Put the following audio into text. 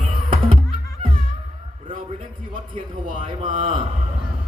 เราไปเล่นที่วัดเทียนถวายมา